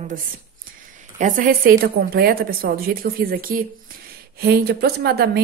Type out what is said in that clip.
Essa receita completa, pessoal, do jeito que eu fiz aqui, rende aproximadamente